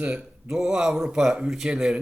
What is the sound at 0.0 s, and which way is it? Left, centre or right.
Speech, centre.